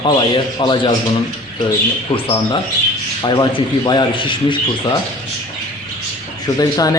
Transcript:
Havayı alacağız bunun kursağından. Hayvan çünkü bayağı bir şişmiş kursağı. Şurada bir tane.